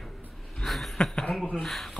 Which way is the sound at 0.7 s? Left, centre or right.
Centre.